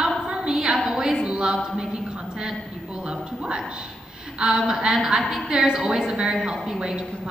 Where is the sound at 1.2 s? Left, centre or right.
Centre.